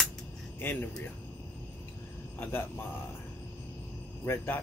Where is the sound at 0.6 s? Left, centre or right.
Left.